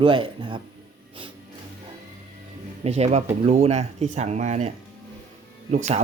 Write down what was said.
ด้วยนะครับ ไม่ใช่ว่าผมรู้นะที่สั่งมาเนี่ย ลูกสาว